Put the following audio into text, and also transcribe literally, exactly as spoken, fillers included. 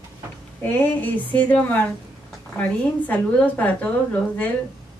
Eh, Isidro Mar- Marín, saludos para todos los del